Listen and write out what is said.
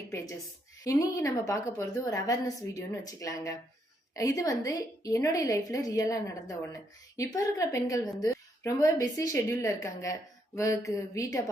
Pages. இன்னைக்கு நம்ம பார்க்க போகிறது ஒரு அவேர்னஸ் வீடியோன்னு வச்சுக்கலாங்க. இது வந்து என்னுடைய லைஃப்ல ரியலாக நடந்த ஒன்று. இப்போ இருக்கிற பெண்கள் வந்து ரொம்பவே பிஸி ஷெட்யூலில் இருக்காங்க. ஒர்க்கு, வீட்டை.